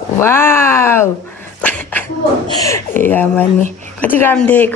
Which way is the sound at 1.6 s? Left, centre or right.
Centre.